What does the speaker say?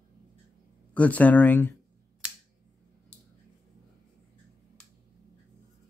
Good centering.